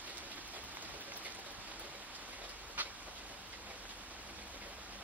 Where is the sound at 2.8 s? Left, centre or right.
Right.